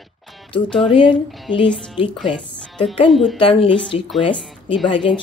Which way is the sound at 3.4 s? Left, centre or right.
Left.